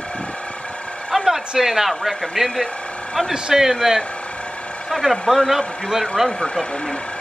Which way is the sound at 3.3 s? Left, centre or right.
Centre.